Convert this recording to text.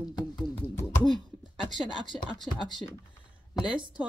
Boom, boom, boom, boom, boom, boom. Action, action, action, action. Let's talk.